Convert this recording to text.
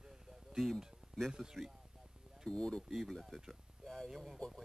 deemed necessary to ward off evil, etc.